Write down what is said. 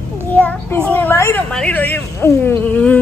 Ya. Bismillahirrahmanirrahim.